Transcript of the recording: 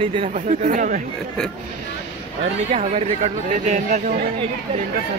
नहीं देना पसंद करूँगा मैं। और नहीं क्या, हमारे रिकॉर्ड में।